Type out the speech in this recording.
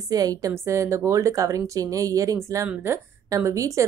Items, இந்த gold covering chain, இயரிங்ஸ்லாம் வந்து நம்ம வீட்டில்.